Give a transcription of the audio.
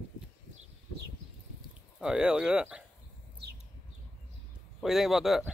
Oh yeah, look at that. What do you think about that?